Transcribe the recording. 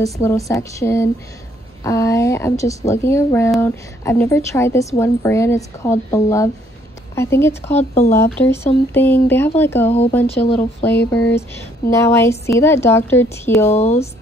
This little section, I am just looking around. I've never tried this one brand. It's called Beloved. I think it's called Beloved or something. They have like a whole bunch of little flavors. Now I see that Dr. Teal's,